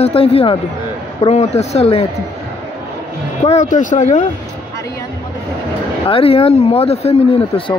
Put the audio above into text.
Está enviando. É. Pronto, excelente. Qual é o teu Instagram? Ariane Moda Feminina. Ariane Moda Feminina, pessoal.